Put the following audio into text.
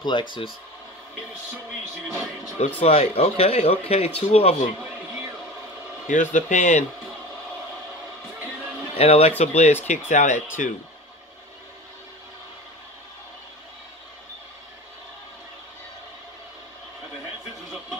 Plexus. Looks like, okay, two of them. Here's the pin. And Alexa Bliss kicks out at 2.